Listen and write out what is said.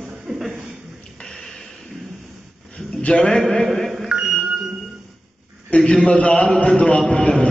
جنے ایک مزار تے دعا پہ۔